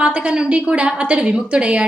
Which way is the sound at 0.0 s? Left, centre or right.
Right.